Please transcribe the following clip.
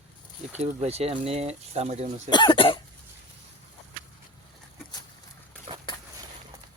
એ ખેડૂતભાઈ છે, એમને ટામેટાનું છે ખેતર.